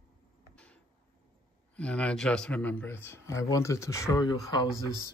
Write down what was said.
And I just remembered, I wanted to show you how this